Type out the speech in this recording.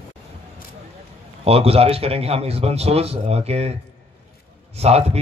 और गुजारिश करेंगे हम इज़बन सोज के साथ भी।